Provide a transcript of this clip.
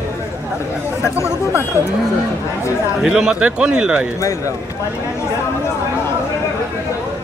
हिलो मत है, कौन हिल रहा है ये? मैं हिल रहा हूँ।